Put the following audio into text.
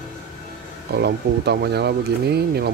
Kalau lampu utama nyala begini, ini lampu.